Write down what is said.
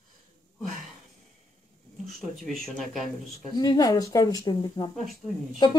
Ой. Ну, что тебе еще на камеру сказать? Не знаю, расскажи что-нибудь нам. А что ничего.